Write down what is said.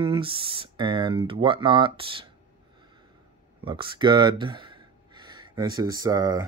And whatnot. Looks good. This is